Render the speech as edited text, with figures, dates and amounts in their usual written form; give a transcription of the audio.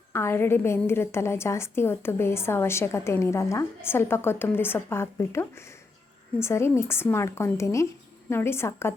Already ಬೆಂದಿರುತ್ತಲ್ಲ, ಜಾಸ್ತಿ ಹೊತ್ತು ಬೇಯಿಸೋ ಅವಶ್ಯಕತೆ ಏನಿರಲ್ಲ. ಸ್ವಲ್ಪ ಕೊತ್ತಂಬರಿ ಸೊಪ್ಪು ಹಾಕಿಬಿಟ್ಟು ಒಂದ್ಸರಿ ಮಿಕ್ಸ್ ಮಾಡ್ಕೊತೀನಿ. ನೋಡಿ, ಸಖತ್.